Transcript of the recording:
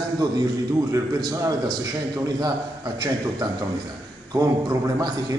Di ridurre il personale da 600 unità a 180 unità, con problematiche.